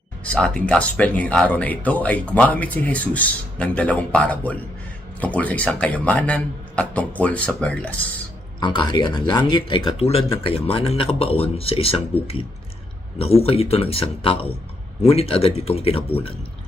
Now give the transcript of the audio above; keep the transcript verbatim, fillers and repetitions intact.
Sa ating gospel ngayong araw na ito ay gumamit si Jesus ng dalawang parable tungkol sa isang kayamanan at tungkol sa perlas. Ang kaharian ng langit ay katulad ng kayamanang nakabaon sa isang bukid. Nahukay ito ng isang tao, ngunit agad itong tinabunan.